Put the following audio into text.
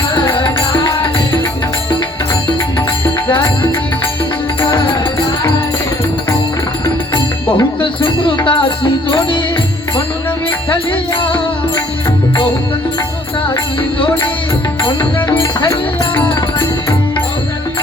बहुत सुकृताची जोडी म्हणून विठ्ठली आवडी. बहुत सुकृताची जोडी म्हणून विठ्ठली आवडी.